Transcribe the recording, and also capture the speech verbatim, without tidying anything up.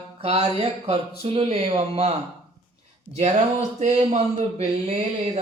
కార్య ఖర్చులు లేవమ్మా. జ్వరం వస్తే మందు బిల్లే లేదా.